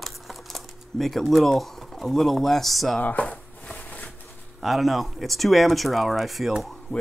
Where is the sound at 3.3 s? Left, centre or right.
Left.